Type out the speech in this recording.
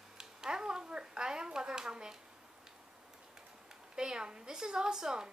I have a leather helmet. Bam. This is awesome.